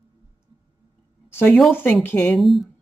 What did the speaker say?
So you're thinking,